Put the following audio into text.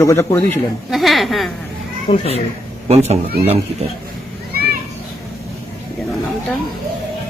যোগাযোগ করে দিয়েছিলেন? হ্যাঁ। কোন সাংবাদিক? কোন সাংবাদিক, নাম কি তার? যেন নামটা।